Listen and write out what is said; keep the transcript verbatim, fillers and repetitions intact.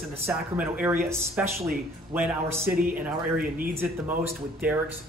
In the Sacramento area, especially when our city and our area needs it the most with Derek's.